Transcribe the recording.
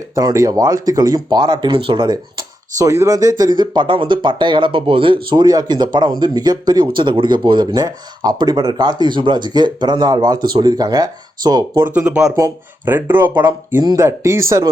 தன்னுடைய வாழ்த்துக்களையும் பாராட்டுகளையும் சொல்கிறாரு. ஸோ இதுலேருந்தே தெரியுது படம் வந்து பட்டைய கலப்ப போகுது, சூர்யாவுக்கு இந்த படம் வந்து மிகப்பெரிய உச்சத்தை கொடுக்க போகுது அப்படின்னு. அப்படிப்பட்ட கார்த்திக் சுப்புராஜுக்கு பிறந்தநாள் வாழ்த்து சொல்லியிருக்காங்க. ஸோ பொறுத்து வந்து பார்ப்போம். ரெட்ரோ படம் இந்த டீசர்.